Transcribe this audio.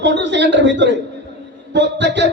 15 সেকেন্ডের ভিতরে প্রত্যেককে।